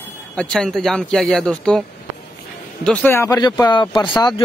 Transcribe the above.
अच्छा इंतजाम किया गया दोस्तों। यहाँ पर जो प्रसाद जो।